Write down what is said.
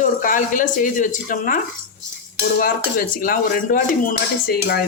ஒரு 1/4 கிலோ செய்து வச்சுட்டோம்னா ஒரு வாரத்துக்கு வச்சுக்கலாம். ஒரு 2 வாட்டி 3 வாட்டி செய்யலாம்.